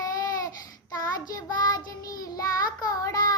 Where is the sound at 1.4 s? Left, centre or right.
Left.